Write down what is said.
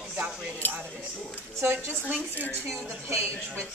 evaporated out of it. So it just links you to the page with